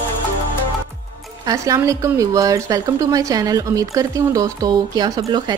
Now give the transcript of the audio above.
अस्सलाम वालेकुम viewers, welcome to my channel. उम्मीद करती हूँ दोस्तों कि आप सब लोग।